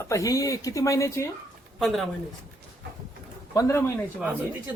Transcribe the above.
आता ही किती महिन्याची आहे? 15 महिन्याची. 15 महिन्याची वाघी आहे. अजून तिची.